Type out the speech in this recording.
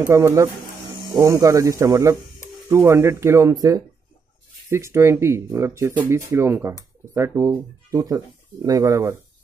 का मतलब ओम का रजिस्टर मतलब 200 किलो ओम से 620 मतलब 620 किलो ओम का, तो शायद टू नहीं बराबर।